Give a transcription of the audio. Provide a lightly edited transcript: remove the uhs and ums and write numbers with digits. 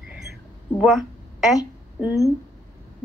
W, E, N.